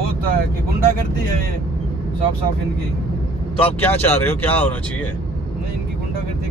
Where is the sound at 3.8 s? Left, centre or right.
Centre.